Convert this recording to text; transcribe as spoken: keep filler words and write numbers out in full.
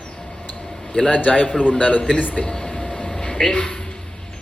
ఎలా జాయ్ఫుల్గా ఉండాలో తెలిస్తే. If.